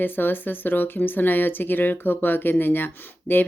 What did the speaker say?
스스로 겸손하여지기를 거부하겠느냐. 내.